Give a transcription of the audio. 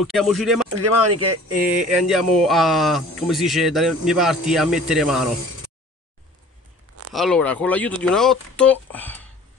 Sporchiamoci le maniche e andiamo a, come si dice dalle mie parti, a mettere mano. Allora, con l'aiuto di una 8.